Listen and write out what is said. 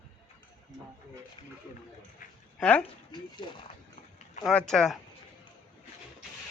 হ্যাঁ, আচ্ছা।